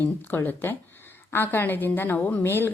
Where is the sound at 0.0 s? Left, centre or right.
Left.